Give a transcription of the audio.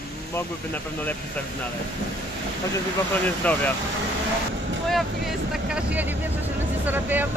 Mogłyby na pewno lepszy cel znaleźć. Chociażby w ochronie zdrowia. Moja opinia jest taka, że ja nie wierzę, że ludzie zarabiają.